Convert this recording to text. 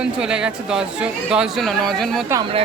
চলে গেছে 10 জন, 10 জন 9 জন মতো। আমরা।